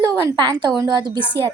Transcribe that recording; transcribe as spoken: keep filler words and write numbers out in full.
ಒಂದು ಪ್ಯಾನ್ ತೊಗೊಂಡು ಅದು ಬಿಸಿ.